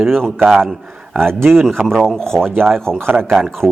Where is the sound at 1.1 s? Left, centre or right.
Right.